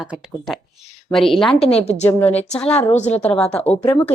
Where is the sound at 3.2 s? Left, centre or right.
Centre.